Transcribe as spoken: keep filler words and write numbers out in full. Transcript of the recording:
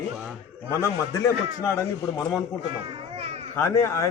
మన మధ్యలోకి వచ్చినాడని ఇప్పుడు మనం అనుకుంటున్నాం. కానీ ఆయన.